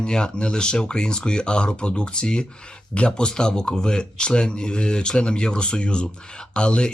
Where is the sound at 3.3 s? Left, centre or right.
Left.